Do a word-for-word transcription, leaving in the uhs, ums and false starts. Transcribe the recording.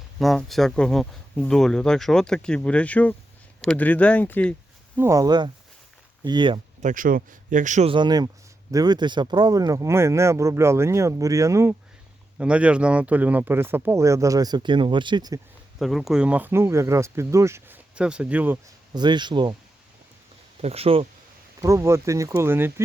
На всякого долю. Так що от такий бурячок, хоч ріденький, ну але є. Так що, якщо за ним дивитися правильно, ми не обробляли ні від бур'яну. Надежда Анатоліївна пересапала, я навіть ось кинув горчиці, так рукою махнув, якраз під дощ, це все діло зайшло. Так що пробувати ніколи не пізно.